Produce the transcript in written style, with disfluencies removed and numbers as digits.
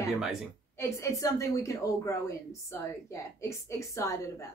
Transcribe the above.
Be amazing. It's something we can all grow in. So yeah, excited about.